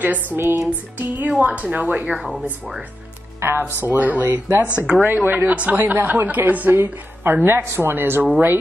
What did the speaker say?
Just means, do you want to know what your home is worth? Absolutely. That's a great way to explain that one, Kaycee. Our next one is rate